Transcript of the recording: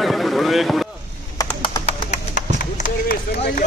ಕೊಳವೆ.